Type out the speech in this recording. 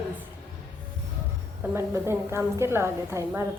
તમારે બધાને કામ કેટલા વાગે થાય? મારે.